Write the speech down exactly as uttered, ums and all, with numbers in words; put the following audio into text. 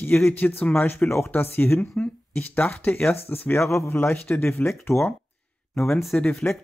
Irritiert zum Beispiel auch das hier hinten. Ich dachte erst, es wäre vielleicht der Deflektor. Nur wenn es der Deflektor